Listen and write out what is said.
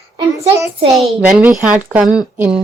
And set sail. When we had come in.